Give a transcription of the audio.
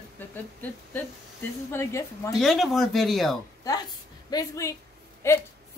This is what I get for wanting. The end of our video. That's basically it.